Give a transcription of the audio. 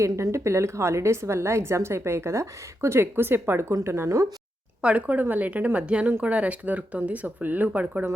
ఏంటంటే పిల్లలకి హాలిడేస్ వల్ల ఎగ్జామ్స్ అయిపోయాయి కదా, కొంచెం ఎక్కువసేపు పడుకుంటున్నాను. పడుకోవడం వల్ల ఏంటంటే మధ్యాహ్నం కూడా రెస్ట్ దొరుకుతుంది. సో ఫుల్ పడుకోవడం.